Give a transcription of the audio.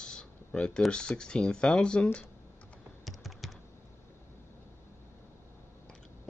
Right there, 16,000.